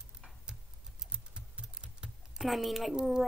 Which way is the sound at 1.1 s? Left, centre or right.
Right.